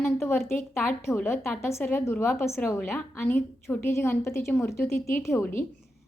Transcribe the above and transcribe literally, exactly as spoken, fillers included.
नंतर वरती एक ताट ठेवलं, ताटात सर्व दुर्वा पसरवल्या आणि छोटी जी गणपतीची मूर्ती होती ती ठेवली.